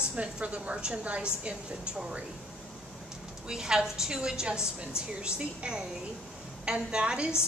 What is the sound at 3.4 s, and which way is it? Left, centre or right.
A woman's voice, centre.